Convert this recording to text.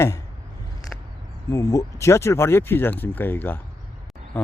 지하철 바로 옆이지 않습니까, 여기가.